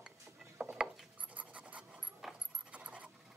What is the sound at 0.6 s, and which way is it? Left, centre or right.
Ratchet, centre.